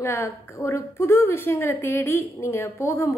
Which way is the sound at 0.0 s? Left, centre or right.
Left.